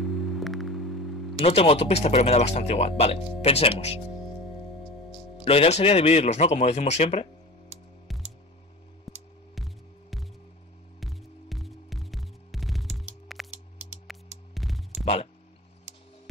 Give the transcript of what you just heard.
No tengo autopista, pero me da bastante igual. Vale, pensemos. Lo ideal sería dividirlos, ¿no? Como decimos siempre. Vale.